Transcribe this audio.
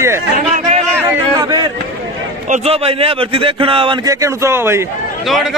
है। और जो भाई नया भर्ती देखना आवन के कहना चाहो भाई?